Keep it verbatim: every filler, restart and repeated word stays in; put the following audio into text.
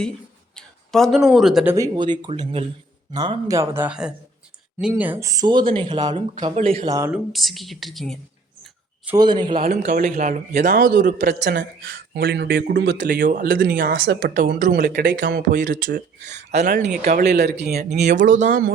பதினோரு தடவை ஓதிக்கொள்ளுங்கள். நான்காவதாக, நீங்கள் சோதனைகளாலும் கவலைகளாலும் சிக்கிக்கிட்டு இருக்கீங்க. சோதனைகளாலும் கவலைகளாலும் ஏதாவது ஒரு பிரச்சனை உங்களினுடைய குடும்பத்திலேயோ அல்லது நீங்கள் ஆசைப்பட்ட ஒன்று உங்களுக்கு கிடைக்காம போயிருச்சு, அதனால் நீங்கள் கவலையில் இருக்கீங்க. நீங்கள் எவ்வளோ தான்.